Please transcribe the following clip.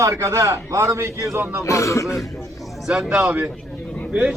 Arkada. Var mı 210'dan fazlası? Sende abi.